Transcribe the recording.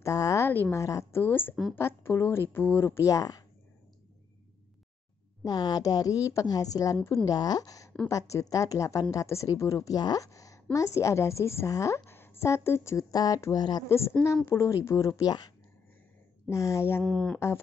Rp4.540.000. Nah, dari penghasilan Bunda Rp4.800.000 masih ada sisa Rp1.260.000. Nah, yang